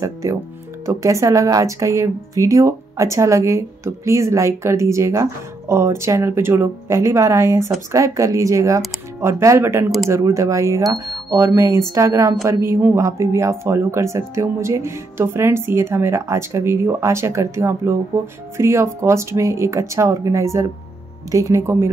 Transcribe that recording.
सकते हो। तो कैसा लगा आज का ये वीडियो? अच्छा लगे तो प्लीज़ लाइक कर दीजिएगा और चैनल पे जो लोग पहली बार आए हैं सब्सक्राइब कर लीजिएगा और बेल बटन को ज़रूर दबाइएगा। और मैं इंस्टाग्राम पर भी हूँ, वहाँ पे भी आप फॉलो कर सकते हो मुझे। तो फ्रेंड्स ये था मेरा आज का वीडियो। आशा करती हूँ आप लोगों को free of cost में एक अच्छा ऑर्गेनाइज़र देखने को मिला।